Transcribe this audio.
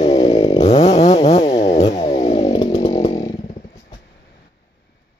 (no speech)